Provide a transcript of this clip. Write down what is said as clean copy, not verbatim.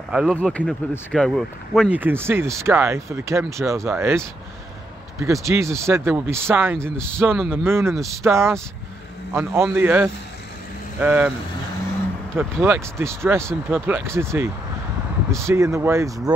I love looking up at the sky. Well, when you can see the sky, for the chemtrails that is, because Jesus said there would be signs in the sun and the moon and the stars and on the earth, perplexed distress and perplexity, the sea and the waves.